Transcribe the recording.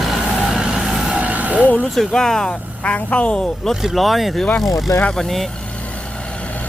โอ้รู้สึกว่าทางเข้ารถ10 ล้อนี่ถือว่าโหดเลยครับวันนี้